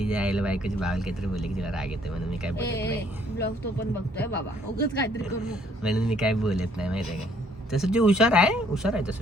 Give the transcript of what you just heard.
आईला बायकोची बावल काहीतरी बोलले की तिला राग येते, म्हणून मी काय बोलत नाही. ब्लॉग तो पण बघतोय बाबा, उगाच काहीतरी करू नको. म्हणून मी काय बोलत नाही, माहिती आहे का? तसं ते हुशार आहे, हुशार आहे तसं.